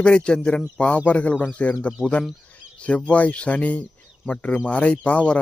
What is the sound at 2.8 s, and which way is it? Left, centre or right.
Speech, centre.